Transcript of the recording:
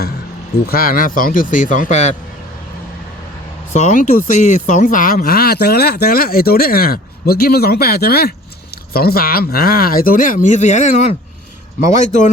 ดูค่านะ 2.428 2.423เจอแล้วเจอแล้วไอตัวเนี้ยเมื่อกี้มัน28ใช่ไหม23ไอตัวเนี้ยมีเสียแน่นอน มาไว้ตัว